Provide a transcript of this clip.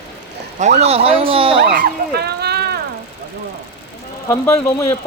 하연아, 하연아. 하영아. 단발 너무 예뻐.